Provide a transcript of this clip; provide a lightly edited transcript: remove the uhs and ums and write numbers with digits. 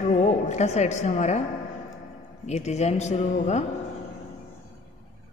रो उल्टा साइड से हमारा ये डिजाइन शुरू होगा।